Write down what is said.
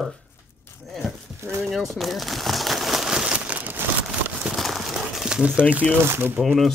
Man, is there anything else in here? No thank you, no bonus.